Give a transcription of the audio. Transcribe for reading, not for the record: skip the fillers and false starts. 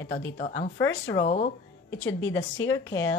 Ito dito. Ang first row, it should be the circle.